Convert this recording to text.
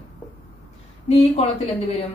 ഇനി ഈ കോളത്തിൽ എന്ത് വരും?